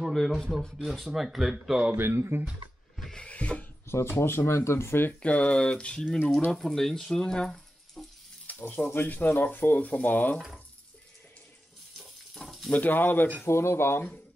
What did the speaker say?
På lidt og sådan noget, fordi jeg simpelthen glemt at vende den. Så jeg tror simpelthen, den fik 10 minutter på den ene side her. Og så risen har nok fået for meget. Men det har i hvert fald fået noget varme.